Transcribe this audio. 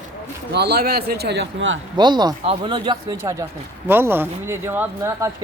Vallahi ben de seni çağıracaktım ha. Valla. Abone olacaksın, beni çağıracaktın. Valla. Yemin ediyorum abi bunlara kaç.